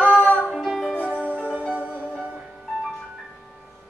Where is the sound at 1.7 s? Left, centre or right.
Right.